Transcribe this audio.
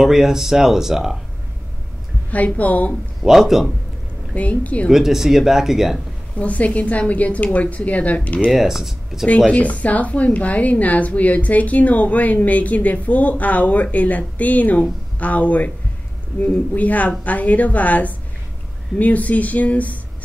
Gloria Salazar. Hi, Paul. Welcome. Thank you. Good to see you back again. Well, second time we get to work together. Yes, it's a pleasure. Thank you, Sal, for inviting us. We are taking over and making the full hour a Latino hour. We have ahead of us musicians,